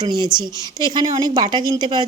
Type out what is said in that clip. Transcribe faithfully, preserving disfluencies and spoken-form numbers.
নিয়েছি। তো এখানে অনেক বাটা কিনতে পাওয়া।